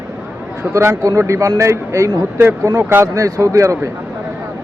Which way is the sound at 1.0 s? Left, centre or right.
Right.